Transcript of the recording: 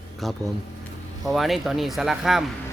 ครับผม เพราะว่าในตอนนี้สารคาม